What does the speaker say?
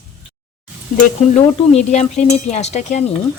দেখুন, low to medium ফ্লেমে পেঁয়াজটাকে আমি